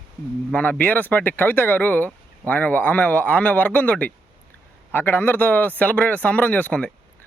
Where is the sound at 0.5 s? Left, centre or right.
Left.